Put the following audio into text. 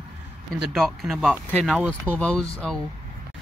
In the dark in about 10 hours, 12 hours. I'll.